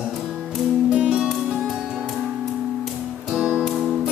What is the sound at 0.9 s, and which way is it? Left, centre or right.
Music, centre.